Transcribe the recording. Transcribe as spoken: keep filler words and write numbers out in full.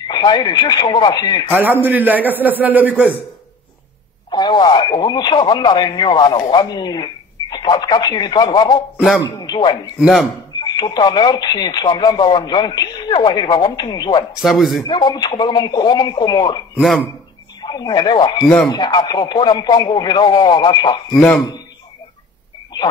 Sairi, sisi basi. Alhamdulillah, ngasina sina leo mikwezi. Aiwa, hunu sawa van la réunion bano. Wami paskati ripal wabo. Naam. Nzuani. Naam. Tout à l'heure, si twamlamba wanzwani pia wahiri babo mtu mzuani. Sabuzi. Ne wa mtu kubali wa mkomoro. Naam. Umeelewa? Naam. À propos na mpango uvirao wa wabasa. Naam.